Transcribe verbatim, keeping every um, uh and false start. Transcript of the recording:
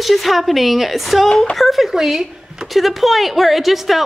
It's just happening so perfectly to the point where it just felt